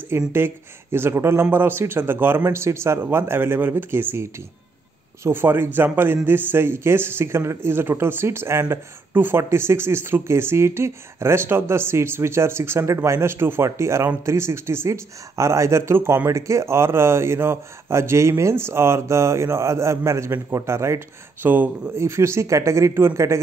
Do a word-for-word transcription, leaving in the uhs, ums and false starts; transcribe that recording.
Intake is the total number of seats, and the government seats are one available with K C E T. So for example, in this uh, case, six hundred is the total seats and two forty-six is through K C E T. Rest of the seats, which are six hundred minus two forty, around three sixty seats, are either through COMEDK or uh, you know uh, J E E Mains or the you know uh, management quota, right? So if you see category two and category